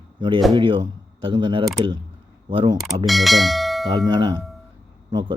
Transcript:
என்னுடைய வீடியோ தகுந்த நேரத்தில் வரும் அப்படிங்கிறத தாழ்மையான நோக்கம்.